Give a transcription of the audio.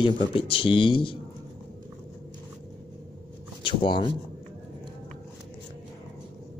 យើងប្រើពាក្យឈីឆង។